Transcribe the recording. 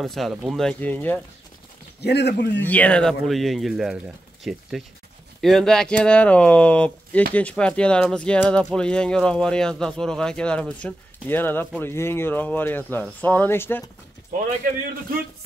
Hali bundan keyingi Yanada puli yengil. Yanada puli yengillarida. Ketdik. Endi akalar, hop, ikkinchi partiyalarimizga yanada puli yengilroq variantdan so'ragan akalarimiz uchun yanada puli yengilroq variantlari. Soni nechta? Soni aka, bu yerda 4.